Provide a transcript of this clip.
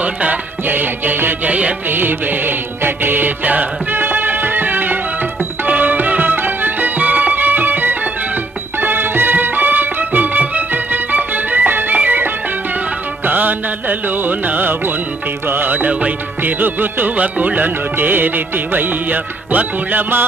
జయ జయ జయ శ్రీ వెంకటేశ. కానలలో నా ఒంటి వాడవై తిరుగుతు వకుళను చేరితివయ్య వకుళమా.